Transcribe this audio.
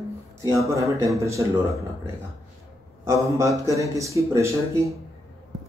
तो यहाँ पर हमें टेम्परेचर लो रखना पड़ेगा। अब हम बात करें किसकी, प्रेशर की।